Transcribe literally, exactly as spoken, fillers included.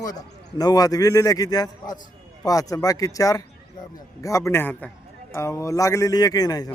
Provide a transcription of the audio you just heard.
नऊ हात. वेलेल्या किती हात? पाच. पाच. बाकी चार गाबण्या हात. अं, लागलेली एकही नाही.